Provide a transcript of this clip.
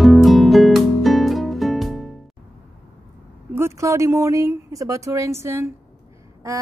Good cloudy morning. It's about to rain soon.